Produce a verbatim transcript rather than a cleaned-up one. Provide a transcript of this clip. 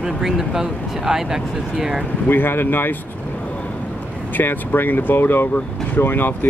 To bring the boat to IBEX this year? We had a nice chance of bringing the boat over, showing off the